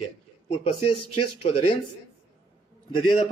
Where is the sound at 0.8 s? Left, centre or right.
Left.